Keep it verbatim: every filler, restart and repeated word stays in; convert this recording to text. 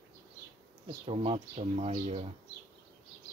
Este o matcă mai